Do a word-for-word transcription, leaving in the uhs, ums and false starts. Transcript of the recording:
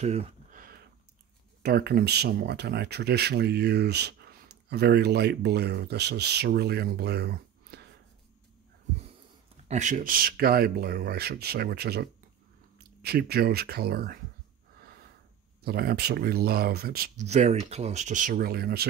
To darken them somewhat, and I traditionally use a very light blue. This is cerulean blue. Actually, it's sky blue, I should say, which is a Cheap Joe's color that I absolutely love. It's very close to cerulean. It's